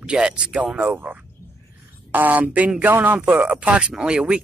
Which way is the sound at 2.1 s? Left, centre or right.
Right.